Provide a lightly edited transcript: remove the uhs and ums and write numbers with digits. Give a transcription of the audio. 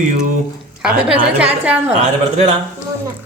Happy birthday ചാച്ചാന്ന് പറ. ആരെ ബർത്ത്ഡേടാ?